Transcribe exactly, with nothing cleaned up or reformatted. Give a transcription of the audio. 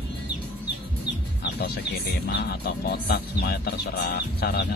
Atau segi lima atau kotak, semuanya terserah. Caranya.